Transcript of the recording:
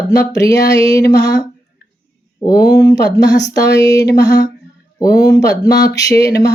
పద్మప్రియాయే నమః. ఓం పద్మహస్తాయే నమః. ఓం పద్మాక్షే నమః.